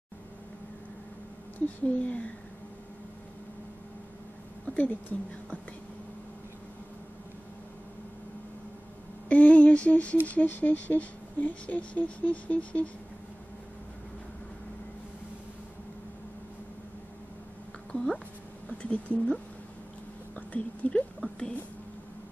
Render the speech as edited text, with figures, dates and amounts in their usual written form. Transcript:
キシュや。お手できんの、お手。よしよしよしよしよしよしよしよしよしよしよし。ここはお手できんの？お手できる？お手。